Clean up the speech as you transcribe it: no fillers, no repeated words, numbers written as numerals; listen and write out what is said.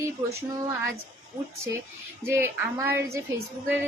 প্রশ্ন আজ উঠছে যে আমার যে ফেসবুকের।